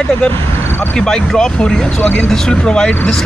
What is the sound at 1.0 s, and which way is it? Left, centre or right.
Speech, centre.